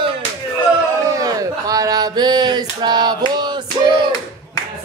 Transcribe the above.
Parabéns pra você!